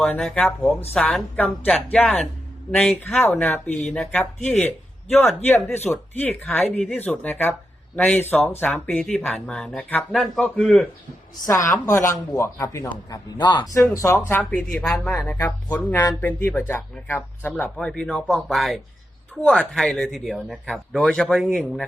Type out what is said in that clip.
นะครับผมสารกำจัดหญ้าในข้าวนาปีนะครับที่ยอดเยี่ยมที่สุดที่ขายดีที่สุดนะครับใน 2-3 ปีที่ผ่านมานะครับ นั่นก็คือ 3 พลังบวกครับพี่น้องครับพี่น้องซึ่ง 2-3 ปีที่ผ่านมานะครับ ผลงานเป็นที่ประจักษ์นะครับสำหรับพ่อแม่พี่น้องป้องปายทั่วไทยเลยทีเดียวนะครับ โดยเฉพาะยิ่งนะ